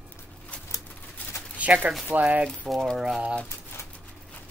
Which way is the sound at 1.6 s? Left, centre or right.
Right.